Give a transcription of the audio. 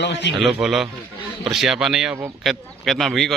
Halo bolo. Persiapannya apa ket mambengi?